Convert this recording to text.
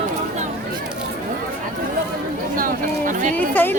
Srisaila.